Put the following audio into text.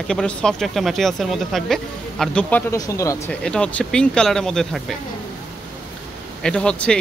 একেবারে সফট একটা ম্যাটেরিয়ালসের মধ্যে থাকবে। আর দোপাট্টাটাও সুন্দর আছে। এটা হচ্ছে পিঙ্ক কালারের মধ্যে থাকবে। এটা হচ্ছে।